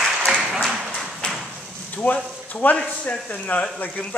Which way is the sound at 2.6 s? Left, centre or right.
Left.